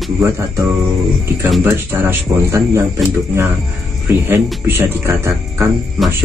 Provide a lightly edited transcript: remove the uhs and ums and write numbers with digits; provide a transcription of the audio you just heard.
Dibuat atau digambar secara spontan yang bentuknya freehand bisa dikatakan masuk.